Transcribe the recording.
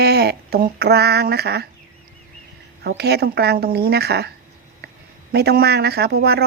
ตรงกลางนะคะ เอาแค่ตรงกลางตรงนี้นะคะ ไม่ต้องมากนะคะ เพราะว่าร